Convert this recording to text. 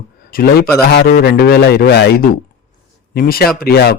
July 16, 2025 Nimisha Priya.